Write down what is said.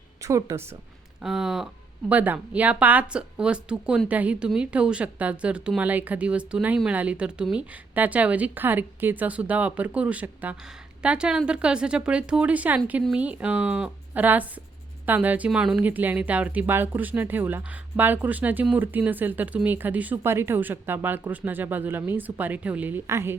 छोटंसं बदाम. या 5 वस्तू कोणत्याही तुम्ही ठेवू शकता. जर तुम्हाला एखादी वस्तू नाही मिळाली तर तुम्ही त्याच्याऐवजी खारकेचा सुद्धा वापर करू शकता. त्याच्यानंतर कळसाच्या पुढे थोडीशी आणखीन मी रास तांदळाची मांडून घेतली आणि त्यावरती बाळकृष्ण ठेवला. बाळकृष्णाची मूर्ती नसेल तर तुम्ही एखादी सुपारी ठेवू शकता. बाळकृष्णाच्या बाजूला मी सुपारी ठेवलेली आहे.